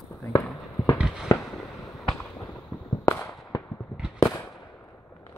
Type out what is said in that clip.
Thank you.